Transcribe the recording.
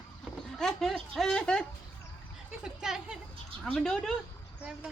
ไม่สนใจ เอามาดูดู